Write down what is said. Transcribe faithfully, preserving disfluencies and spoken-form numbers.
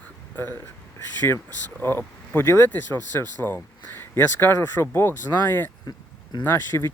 е, з чим с- о, поділитись вам цим словом. Я скажу, що Бог знає наші.